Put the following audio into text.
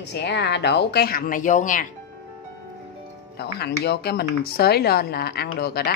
Mình sẽ đổ cái hành này vô nha. Đổ hành vô cái mình xới lên là ăn được rồi đó.